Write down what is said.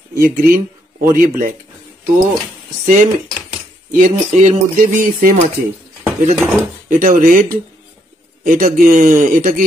ये ग्रीन और ये ब्लैक। তো সেম এর মধ্যে भी সেম আছে। এটা দেখুন, এটা রেড, এটা কি।